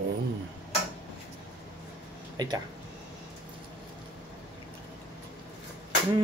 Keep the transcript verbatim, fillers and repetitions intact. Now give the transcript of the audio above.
Ahí está.